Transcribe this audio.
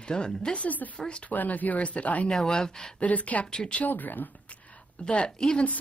Done. This is the first one of yours that I know of that has captured children. That even